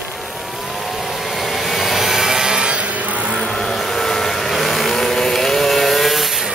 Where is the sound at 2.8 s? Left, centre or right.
Right.